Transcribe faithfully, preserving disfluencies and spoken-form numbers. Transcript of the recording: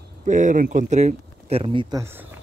Pero encontré termitas.